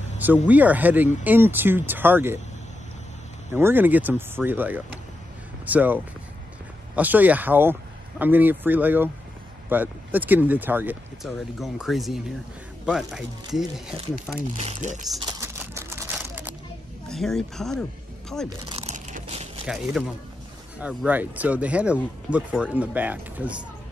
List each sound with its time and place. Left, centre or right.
0.5 s speech: centre
3.5 s speech: centre
14.6 s speech: right
15.4 s typewriter: centre
16.2 s a sound: centre
17.1 s speech: centre
18.7 s crunch: right
19.6 s speech: centre